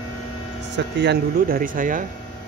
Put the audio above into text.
Sekian dulu dari saya.